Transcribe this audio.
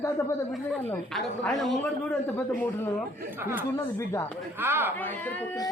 అంత పెద్ద బిడ్డ అన్నావు. ఆయన ముంగడు చూడు ఎంత పెద్ద మూటున్నావు, ఇంతున్నది బిడ్డ.